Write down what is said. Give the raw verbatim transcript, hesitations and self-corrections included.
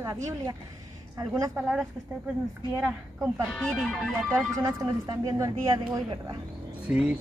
La Biblia. Algunas palabras que usted pues nos quiera compartir y, y a todas las personas que nos están viendo el día de hoy, ¿verdad? Sí.